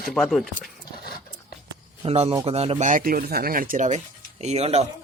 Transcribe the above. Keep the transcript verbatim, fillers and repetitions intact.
Path വെച്ചു. ഉണ്ടോ നോക്കുന്നത്? അവന്റെ ബാക്കിൽ ഒരു സാധനം കാണിച്ചു തരാവേ. അയ്യോ, ഉണ്ടോ?